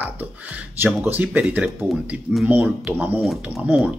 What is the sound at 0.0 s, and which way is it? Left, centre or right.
Speech, right.